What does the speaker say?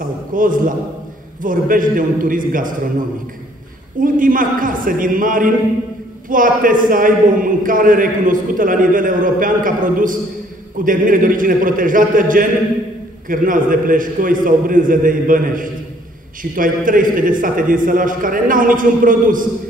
Sau Cozla, vorbești de un turism gastronomic. Ultima casă din Marin poate să aibă o mâncare recunoscută la nivel european ca produs cu denumire de origine protejată, gen cârnați de pleșcoi sau brânză de Ibănești. Și tu ai 300 de sate din Sălaj care n-au niciun produs.